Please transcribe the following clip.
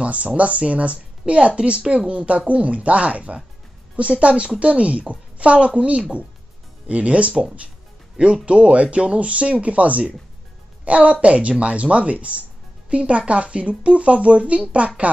Continuação das cenas, Beatriz pergunta com muita raiva: Você tá me escutando, Enrico? Fala comigo! Ele responde: Eu tô, é que eu não sei o que fazer. Ela pede mais uma vez: Vem pra cá, filho, por favor, vem pra cá.